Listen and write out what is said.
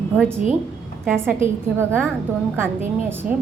भजी. त्यासाठी इथे बघा 2 कांदे मी असे.